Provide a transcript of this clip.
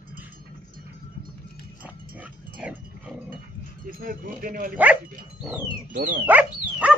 इसमें दूध देने वाली कौन सी है? दोनों है।